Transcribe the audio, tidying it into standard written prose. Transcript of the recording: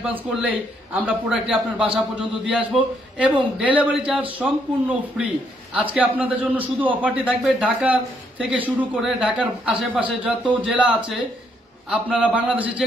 Advance করলেই আমরা প্রোডাক্টটি আপনার বাসা পর্যন্ত দিয়ে আসবো এবং ডেলিভারি চার্জ সম্পূর্ণ ফ্রি। আজকে আপনাদের জন্য শুধু অফারটি থাকবে ঢাকা থেকে শুরু করে ঢাকার আশেপাশে যত জেলা আছে, আপনারা বাংলাদেশের যে